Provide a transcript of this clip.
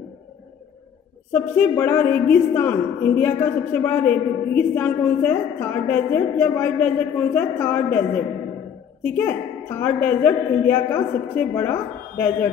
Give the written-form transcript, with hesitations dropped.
सबसे बड़ा रेगिस्तान, इंडिया का सबसे बड़ा रेगिस्तान कौन सा है? थार डेजर्ट या वाइट डेजर्ट कौन सा है? थार डेजर्ट। ठीक है, थार डेजर्ट इंडिया का सबसे बड़ा डेजर्ट।